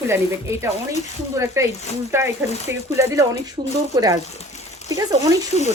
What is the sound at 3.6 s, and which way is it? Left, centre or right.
Speech, right.